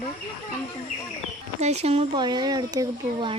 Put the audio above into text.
നമുക്ക് ഗൈസ്, ഞങ്ങൾ പുഴയുടെ അടുത്തേക്ക് പോവാണ്.